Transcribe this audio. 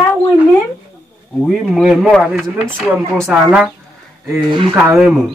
Ou renmen m? Wi, m renmen w, sa vle di menm si w wè m konsa la, m ka renmen w.